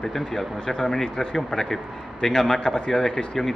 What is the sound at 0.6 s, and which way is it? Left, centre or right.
A man's voice, left.